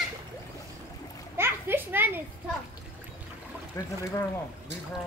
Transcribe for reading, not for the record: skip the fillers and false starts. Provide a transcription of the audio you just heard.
That fish man is tough. Vincent, leave her alone. Leave her.